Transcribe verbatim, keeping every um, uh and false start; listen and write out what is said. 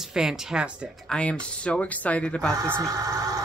Fantastic. I am so excited about this.